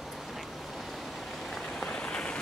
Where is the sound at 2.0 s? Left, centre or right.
Left.